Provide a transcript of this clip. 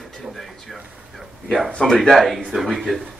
10 days, yeah. Yeah, so many days that we could.